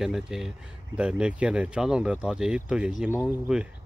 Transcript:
Nó chỉ đợi nơi kia này cho nó được tao chỉ tôi chỉ mong vui.